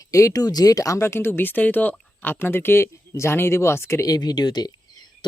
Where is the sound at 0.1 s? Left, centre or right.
Left.